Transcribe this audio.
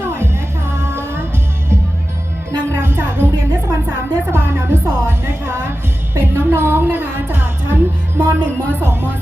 หน่อยนะคะ นางรำจากโรงเรียนเทศบาล3เทศบาลอนุสรณ์นะคะ เป็นน้องๆนะคะจากชั้นม.1 ม.2 ม.